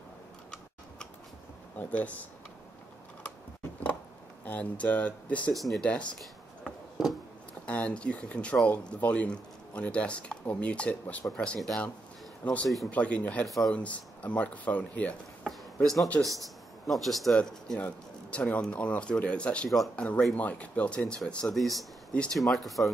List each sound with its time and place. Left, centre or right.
1.8 s speech: centre
4.5 s speech: centre
5.5 s speech: centre
5.9 s speech: centre
7.0 s music: centre
7.6 s speech: centre
15.4 s a sound: centre
16.9 s speech: centre
21.5 s speech: centre
22.1 s speech: centre
22.5 s speech: centre